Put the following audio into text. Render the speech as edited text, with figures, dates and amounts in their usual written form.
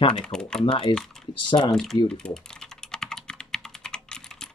Mechanical, and that is, it sounds beautiful.